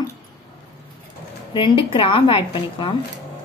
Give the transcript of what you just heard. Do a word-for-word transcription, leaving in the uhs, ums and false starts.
ரெண்டு கிராம்பு ஆட் பண்ணிக்கலாம்.